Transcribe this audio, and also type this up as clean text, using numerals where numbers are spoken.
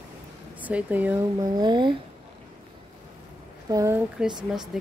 So, ito yung mga pang Christmas.